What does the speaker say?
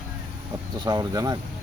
10,000 ಜನ.